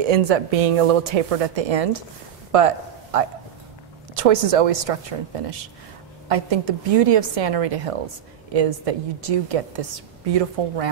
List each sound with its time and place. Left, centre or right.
0.0 s a woman's voice: right
6.2 s a woman's voice: right